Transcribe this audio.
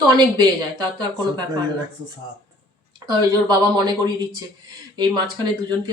তো অনেক বেড়ে যায়, তার তো আর কোনো ব্যাপার না। 107। ওই ওর বাবা মনে করিয়ে দিচ্ছে, এই মাঝখানে দুজনকে।